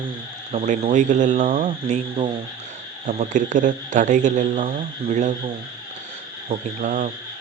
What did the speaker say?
நம்முடைய நோய்கள் எல்லாம் நீங்கும், நமக்கு இருக்கிற தடைகள் எல்லாம் விலகும். ஓகேங்களா?